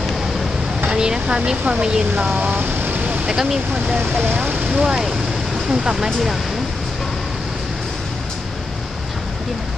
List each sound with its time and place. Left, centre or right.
0.8 s speech: right
2.3 s a sound: right
3.3 s speech: centre
4.0 s speech: right
4.7 s speech: centre